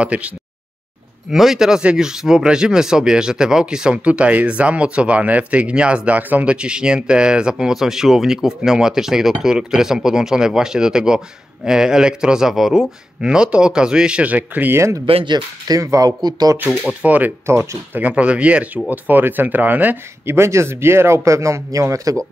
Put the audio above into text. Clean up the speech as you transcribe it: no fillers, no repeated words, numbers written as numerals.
No i teraz jak już wyobrazimy sobie, że te wałki są tutaj zamocowane w tych gniazdach, są dociśnięte za pomocą siłowników pneumatycznych, które są podłączone właśnie do tego elektrozaworu, no to okazuje się, że klient będzie w tym wałku toczył otwory, tak naprawdę wiercił otwory centralne i będzie zbierał pewną, nie mam jak tego